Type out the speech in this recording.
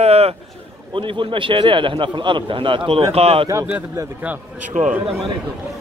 Au niveau المشاريع هنا في الأرض، هنا الطرقات. بلاد بلادك ها. شكون؟ السلام عليكم.